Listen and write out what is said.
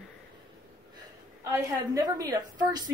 I have never made a fursuit.